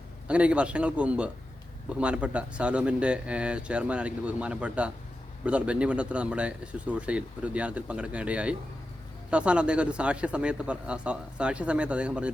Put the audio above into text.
അങ്ങനെ എനിക്ക് വർഷങ്ങൾക്ക് മുമ്പ് ബഹുമാനപ്പെട്ട ശാലോമിന്റെ ചെയർമാനായിരിക്കുന്ന ബഹുമാനപ്പെട്ട ബ്രദർ ബെന്നി മുണ്ടത്തറ നമ്മുടെ ശുശ്രൂഷയിൽ ഒരു ധ്യാനത്തിൽ പങ്കെടുക്കാനിടയായി. അവസാനം അദ്ദേഹം ഒരു സാക്ഷ്യ സമയത്ത് അദ്ദേഹം പറഞ്ഞൊരു